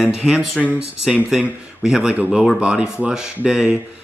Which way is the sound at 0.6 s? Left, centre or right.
Centre.